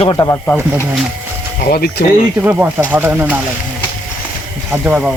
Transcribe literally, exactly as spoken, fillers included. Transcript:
করটা বাঘ আগুনটা ধরে না। হাওয়া দিচ্ছে। এই দিকটা করে বস, তার হাওয়াটা যেন না লাগে। হ্যাঁ। সাহায্য কর বাবা।